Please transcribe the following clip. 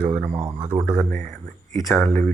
പ്രചോദനമാവുന്നു. അതുകൊണ്ട് തന്നെ ഈ ചാനലിലെ.